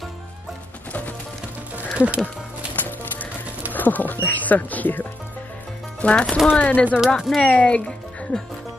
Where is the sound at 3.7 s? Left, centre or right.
Left.